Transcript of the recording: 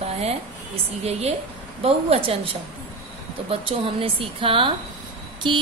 है, इसलिए ये बहुवचन शब्द है। तो बच्चों, हमने सीखा कि।